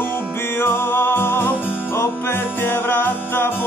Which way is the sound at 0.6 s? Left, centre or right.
Left.